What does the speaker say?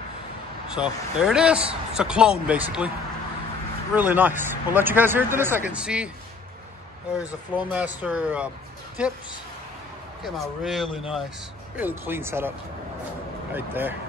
So there it is. It's a clone, basically. Really nice. We'll let you guys hear it in a second. See, there's the Flowmaster tips. Came out really nice. Really clean setup right there.